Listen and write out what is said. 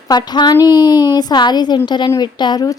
Pathani sorry centre అని పెట్టారు.